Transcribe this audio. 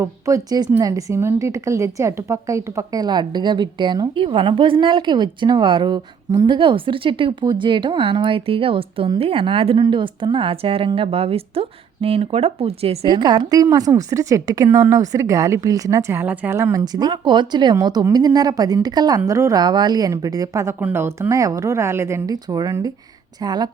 రొప్పు వచ్చేసిందండి. సిమెంట్ ఇటుకలు తెచ్చి అటుపక్క ఇటుపక్క ఇలా అడ్డుగా పెట్టాను. ఈ వనభోజనాలకి వచ్చిన వారు ముందుగా ఉసిరి చెట్టుకి పూజ చేయడం ఆనవాయితీగా వస్తుంది. అనాది నుండి వస్తున్న ఆచారంగా భావిస్తూ నేను కూడా పూజ చేశాను. ఈ కార్తీక మాసం ఉసిరి చెట్టు కింద ఉన్న ఉసిరి గాలి పీల్చినా చాలా చాలా మంచిది. మా కోచ్లేమో 9:30 10 అందరూ రావాలి అని పెడితే 11 అవుతున్నా ఎవరూ రాలేదండి. చూడండి, చాలా.